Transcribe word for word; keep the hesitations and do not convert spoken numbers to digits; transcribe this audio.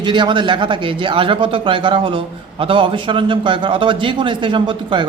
যদি আমাদের লেখা থাকে যে আসবাবপত্র ক্রয় করা হলো অথবা অফিস সরঞ্জাম ক্রয় করা অথবা যে কোনো স্থায়ী সম্পত্তি ক্রয়।